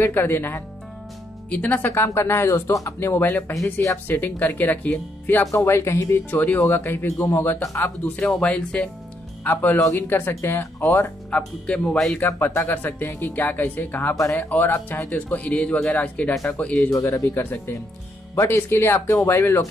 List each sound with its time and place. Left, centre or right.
0.0 s speech: left
3.0 s speech: left
5.5 s speech: left
6.3 s speech: left
7.2 s speech: left
7.7 s speech: left
8.2 s a man's voice: centre
9.4 s speech: left
11.2 s a man's voice: centre
12.4 s a man's voice: left
16.9 s speech: left